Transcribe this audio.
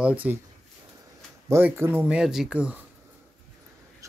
Alții, băi, că nu merge, că...